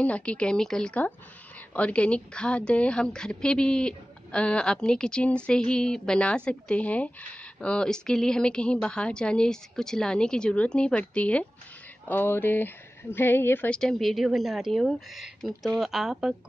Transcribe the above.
ना कि केमिकल का। ऑर्गेनिक खाद हम घर पे भी अपने किचन से ही बना सकते हैं। इसके लिए हमें कहीं बाहर जाने, कुछ लाने की ज़रूरत नहीं पड़ती है। और मैं ये first time video बना रही हूँ, तो आपको।